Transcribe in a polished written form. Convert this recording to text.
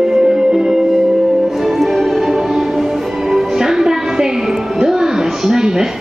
3番線ドアが閉まります。